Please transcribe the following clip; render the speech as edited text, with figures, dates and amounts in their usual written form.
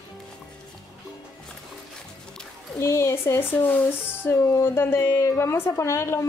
Y ese es su donde vamos a poner los